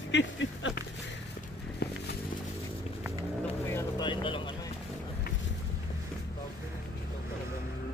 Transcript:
May ano tayong dalang ano eh. Tawag dito talaga.